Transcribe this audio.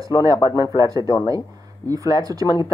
లోనే apartment flats అయితే ఉన్నాయి. ఈ ఫ్లాట్స్ వచ్చి మనకి.